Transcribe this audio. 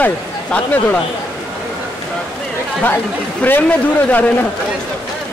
साथ में थोड़ा फ्रेम में दूर हो जा रहे हैं ना।